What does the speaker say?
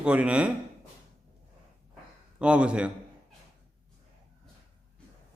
거리네. 와보세요.